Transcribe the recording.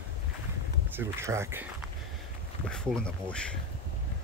It's a little track. We're full in the bush.